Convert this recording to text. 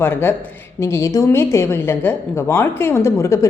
பாருங்கள். நீங்கள் எதுவுமே தேவையில்லைங்க. உங்கள் வாழ்க்கை வந்து முருகப்பெருமான்.